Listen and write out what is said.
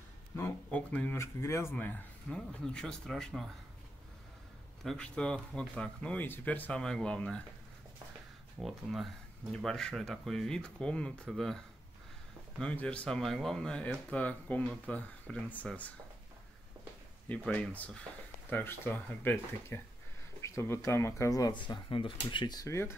Ну, окна немножко грязные, но ничего страшного. Так что вот так. Ну и теперь самое главное. Вот она, небольшой такой вид комнаты, да. Ну и теперь самое главное, это комната принцесс и принцев. Так что, опять-таки, чтобы там оказаться, надо включить свет.